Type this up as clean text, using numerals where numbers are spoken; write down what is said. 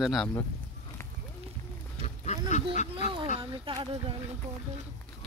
हाम्रो। बोक्नु हामी टाढो जानु पर्दैन।